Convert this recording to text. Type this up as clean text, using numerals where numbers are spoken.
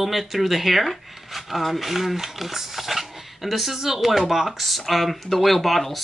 It through the hair, and then and this is the oil box, the oil bottle.